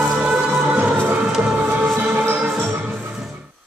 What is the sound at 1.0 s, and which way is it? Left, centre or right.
Music, right.